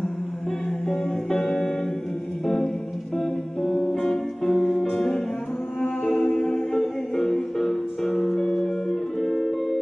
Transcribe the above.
Tonight.